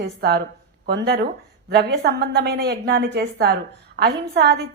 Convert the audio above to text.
చేస్తారు. కొందరు ద్రవ్య సంబంధమైన యజ్ఞాన్ని చేస్తారు. అహింసాది.